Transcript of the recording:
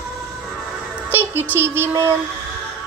Thank you, TV Man.